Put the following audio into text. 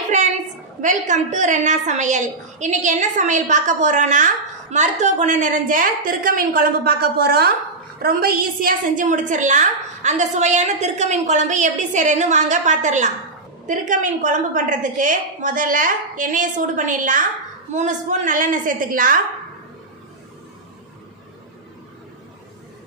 Friends, welcome to Renna சமையல். இன்றைக்கி என்ன சமையல் பார்க்க போகிறோன்னா, மருத்துவ குணம் நிறைஞ்ச திருக்க மீன் குழம்பு பார்க்க போகிறோம். ரொம்ப ஈஸியாக செஞ்சு முடிச்சிடலாம். அந்த சுவையான திருக்க மீன் குழம்பு எப்படி செய்கிறேன்னு வாங்க பார்த்துடலாம். திருக்க மீன் குழம்பு பண்ணுறதுக்கு முதல்ல எண்ணெயை சூடு பண்ணிடலாம். 3 ஸ்பூன் நல்லெண்ணெய் சேர்த்துக்கலாம்.